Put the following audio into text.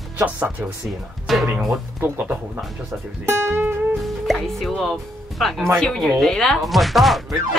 捽實條線啊！即係連我都覺得好難捽實條線。睇小我，不能夠超越你啦。唔係得你。